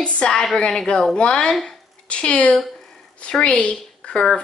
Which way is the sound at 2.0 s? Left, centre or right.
Left.